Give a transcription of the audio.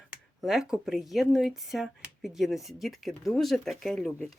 Легко приєднується, від'єднується. Дітки дуже таке люблять.